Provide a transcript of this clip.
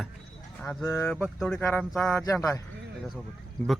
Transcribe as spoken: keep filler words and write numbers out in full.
आज भक्तवडीकरांचा झेंडा आहे त्याच्यासोबत. बघ.